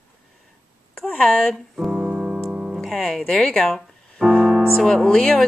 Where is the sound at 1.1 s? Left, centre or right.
Left.